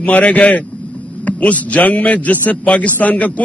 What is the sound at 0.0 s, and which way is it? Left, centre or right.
A man's voice, left.